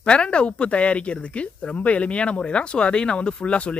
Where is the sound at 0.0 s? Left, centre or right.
Left.